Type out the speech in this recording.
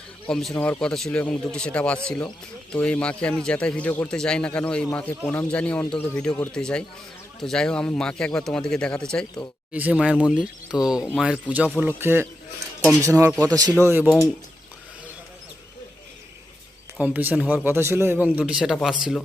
Competition হওয়ার কথা ছিল এবং দুটি সেট আপ আসছিল। তো এই মাকে আমি যেতাই ভিডিও করতে যাই না কেন, এই মাকে প্রণাম জানিয়ে অন্তত ভিডিও করতে যাই। তো যাই হোক, আমি মাকে একবার তোমাদেরকে দেখাতে চাই। তো এই সেই মায়ের মন্দির। তো মায়ের পূজা উপলক্ষে কম্পিটিশন হওয়ার কথা ছিল এবং দুটি সেট আপ আসছিল।